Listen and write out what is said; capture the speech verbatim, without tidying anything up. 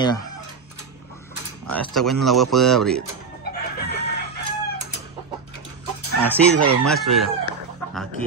Mira. A esta güey no la voy a poder abrir. Así se los muestro, mira. Aquí.